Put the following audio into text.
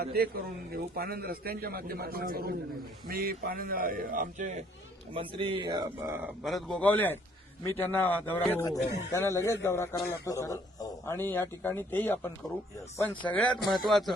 ते करून घेऊ. पाणंद रस्त्यांच्या माध्यमातून करू. मी पाणंद, आमचे मंत्री भरत गोगावले आहेत, मी त्यांना लगेच दौरा करायला लागतो सर. आणि या ठिकाणी तेही आपण करू. पण सगळ्यात महत्वाचं.